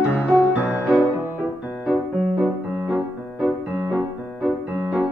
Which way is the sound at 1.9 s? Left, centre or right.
Centre.